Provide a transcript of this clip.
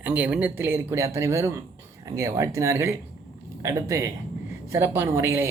அங்கே விண்ணத்தில் இருக்கக்கூடிய அத்தனை பேரும் அங்கே வாழ்த்தினார்கள். அடுத்து சிறப்பான முறையிலே.